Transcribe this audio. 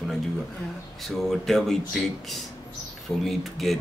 Unajua. So whatever it takes for me to get.